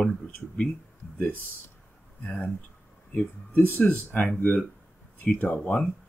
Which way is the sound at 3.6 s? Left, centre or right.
Left.